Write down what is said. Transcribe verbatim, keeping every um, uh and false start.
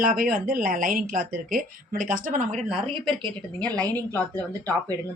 ஃபுல்லாகவே வந்து lining cloth இருக்குது. நம்மளுடைய கஸ்டமர் நம்மகிட்ட நிறைய பேர் கேட்டுட்டு இருந்தீங்க, லைனிங் கிளாத்தில் வந்து டாப் எடுங்க.